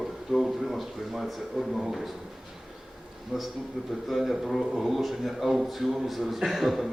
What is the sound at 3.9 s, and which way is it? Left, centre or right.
A man's voice, centre.